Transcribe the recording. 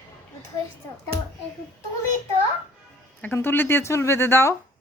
এখন তুলি দিয়ে চুল বেঁধে দাও।